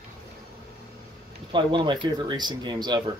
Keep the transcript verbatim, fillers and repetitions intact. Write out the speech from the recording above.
It's probably one of my favorite racing games ever.